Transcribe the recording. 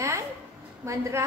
Menderaskan.